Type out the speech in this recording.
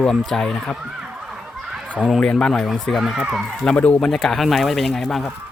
รวมใจนะครับ ของโรงเรียนบ้านใหม่วังเสื่อมนะครับผมเรามาดูบรรยากาศข้างในว่าจะเป็นยังไงบ้างครับ